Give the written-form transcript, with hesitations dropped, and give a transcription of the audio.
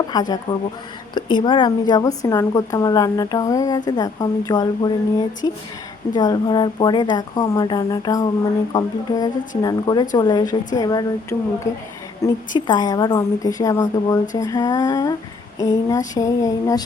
ভাজা করব। তো এবার আমি যাব স্নান করতে। আমার রান্নাটা হয়ে গেছে। দেখো আমি জল ভরে নিয়েছি। জল ভরার পরে দেখো আমার রান্নাটা মানে কমপ্লিট হয়ে গেছে। স্নান করে চলে এসেছি। এবার একটু মুখে নিচ্ছি, তাই আবার অমিত এসে আমাকে বলছে, হ্যাঁ এই না সেই, এই না।